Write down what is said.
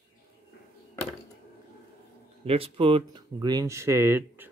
Let's put green shade.